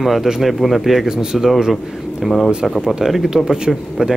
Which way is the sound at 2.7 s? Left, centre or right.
Centre.